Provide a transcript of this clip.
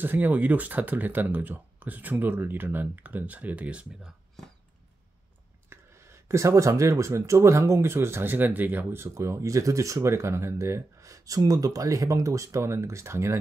생략하고 이륙 스타트를 했다는 거죠. 그래서 충돌을 일어난 그런 사례가 되겠습니다. 그 사고 잠재를 보시면 좁은 항공기 속에서 장시간 대기하고 있었고요. 이제 드디어 출발이 가능한데 승무원도 빨리 해방되고 싶다고 하는 것이 당연한.